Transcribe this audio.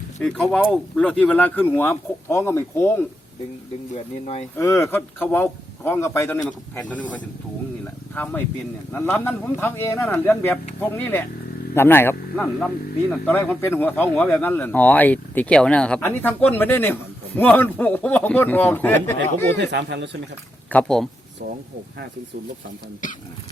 เขาเว้าแล้วที่เวลาขึ้นหัวท้องก็ไม่โค้ง ดึงเบือดนิดหน่อย เออเขาเว้าท้องก็ไปตรงนี้มันก็แผ่นตรงนี้มันก็จะสูงนี่แหละทำไม่เป็นเนี่ยนั่นลำนั้นผมทำเองนั่นน่ะเลียนแบบพวกนี้แหละ ลำไหนครับ นั่นลำนี้นั่นตอนแรกมันเป็นหัวสองหัวแบบนั้นเลย อ๋อไอ้ตีเกี่ยวนั่นครับ อันนี้ทำก้นมาได้เนี่ยหัวมันผูกผมเอาก้นออกเลย ไอ้ผมโอนให้3,000แล้วใช่ไหมครับ ครับผม 26500ลบ3,000